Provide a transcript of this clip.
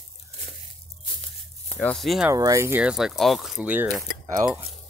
Y'all see how right here it's like all clear out?